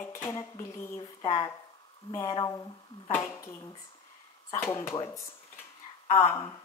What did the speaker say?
I cannot believe that merong Vikings sa HomeGoods.